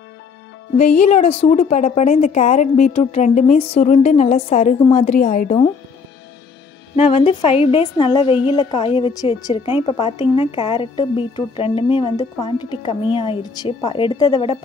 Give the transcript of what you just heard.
வெயிலோட சூடு படப்பட இந்த கேரட் பீட்ரூட் ரெண்டுமே சுருண்டு நல்லா சருகு மாதிரி ஆகிடும். நான் வந்து 5 டேஸ் நல்லா வெயிலில் காய வச்சு வச்சுருக்கேன். இப்போ பார்த்தீங்கன்னா கேரட்டு பீட்ரூட் ரெண்டுமே வந்து குவான்டிட்டி கம்மியாகிருச்சு. எடுத்ததை விட.